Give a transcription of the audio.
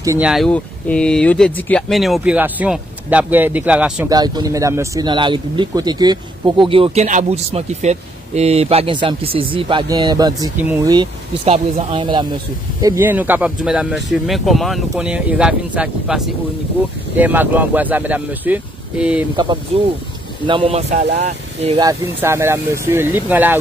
Kenya yo, e yo te di ke y ap mennen operasyon, daprè deklarasyon Garry Conille, medam, mesye, nan la Repiblik, kote ke poko gen okenn aboutisman ki fèt, e pa gen zam ki sezi, pa gen bandi ki mouri, jiska prezan anyen, medam, mesye. Ebyen, nou kapab di, medam, mesye, men kòman nou konnen e ravin sa ki pase o nivo dèyè Magloire Ambroise la, medam, mesye, e m kapab di w, nan moman sa la, e ravin sa, medam, mesye, li pran lari.